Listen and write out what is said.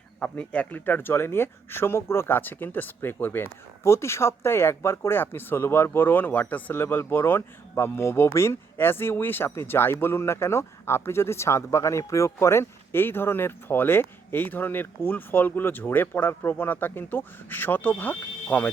আপনি 1 লিটার জলে নিয়ে সমগ্র গাছে কিন্তু স্প্রে করবেন। প্রতি সপ্তাহে একবার করে আপনি soluble boron, water soluble boron বা মোবোবিন, as you wish, আপনি যাই বলুন না কেন, আপনি যদি ছাদ বাগানে প্রয়োগ করেন, এই ধরনের ফলে, এই ধরনের কুল ফলগুলো ঝরে পড়ার প্রবণতা কিন্তু শতভাগ কমে।